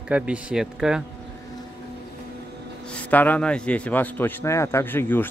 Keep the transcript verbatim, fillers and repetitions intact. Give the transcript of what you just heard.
Беседка. Сторона здесь восточная, а также южная.